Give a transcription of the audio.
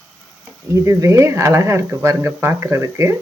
இதுவே அழகாக இருக்குது பாருங்கள் பார்க்குறதுக்கு.